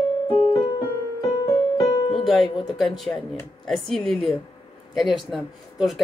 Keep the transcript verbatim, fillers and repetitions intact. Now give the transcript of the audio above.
Ну да, и вот окончание. Осилили, конечно, тоже.